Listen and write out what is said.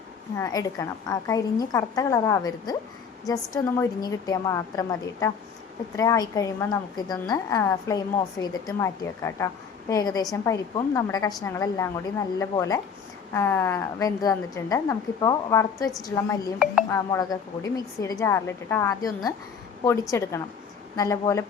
എടുക്കണം. കരിഞ്ഞ് കറുത്ത കളറാവരുത്, ജസ്റ്റ് ഒന്ന് മൊരിഞ്ഞ് കിട്ടിയാൽ മാത്രം മതി കേട്ടോ. അപ്പോൾ ഇത്രയും ആയിക്കഴിയുമ്പോൾ നമുക്കിതൊന്ന് ഫ്ലെയിം ഓഫ് ചെയ്തിട്ട് മാറ്റി വെക്കാം കേട്ടോ. അപ്പോൾ ഏകദേശം പരിപ്പും നമ്മുടെ കഷ്ണങ്ങളെല്ലാം കൂടി നല്ലപോലെ വെന്ത് വന്നിട്ടുണ്ട്. നമുക്കിപ്പോൾ വറുത്ത് വെച്ചിട്ടുള്ള മല്ലിയും മുളകൊക്കെ കൂടി മിക്സിയുടെ ജാറിലിട്ടിട്ട് ആദ്യം ഒന്ന് പൊടിച്ചെടുക്കണം. നല്ലപോലെ.